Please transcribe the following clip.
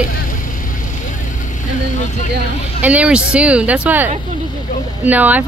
And then yeah. And then resume. That's what. iPhone doesn't do that. No, iPhone.